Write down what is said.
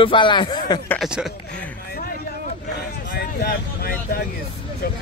Line. My tag is.